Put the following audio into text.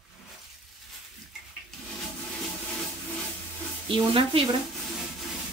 Y una fibra.